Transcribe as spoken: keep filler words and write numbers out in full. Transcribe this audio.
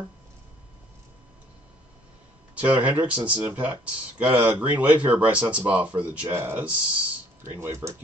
Taylor Hendricks, Instant Impact. Got a green wave here, Brice Sensabaugh for the Jazz. Green wave rookie.